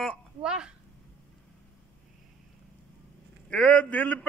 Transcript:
واہ۔ اے دل۔